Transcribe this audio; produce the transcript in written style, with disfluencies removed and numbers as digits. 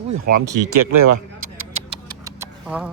อุ้ยหอมขี่เก๊กเลยวะ